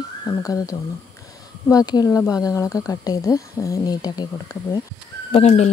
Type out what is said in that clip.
നമുക്കത് തോന്നും. ബാക്കിയുള്ള ഭാഗങ്ങളൊക്കെ കട്ട് ചെയ്ത് നീറ്റാക്കി കൊടുക്കുക. അപ്പോൾ കണ്ടില്ലേ.